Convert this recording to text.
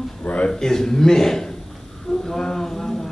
Right. Is men. Wow.